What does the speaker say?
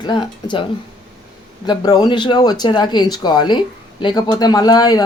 ఇట్లా బ్రౌనిష్గా వచ్చేదాకా వేయించుకోవాలి, లేకపోతే మళ్ళీ.